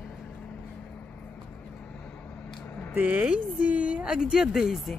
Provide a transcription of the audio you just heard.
Дейзи! А где Дейзи?